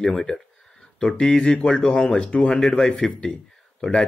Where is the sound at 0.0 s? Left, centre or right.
Centre.